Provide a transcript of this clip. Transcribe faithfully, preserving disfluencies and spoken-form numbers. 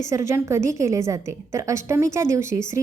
विसर्जन कधी केले जाते? तर अष्टमीच्या दिवशी श्री.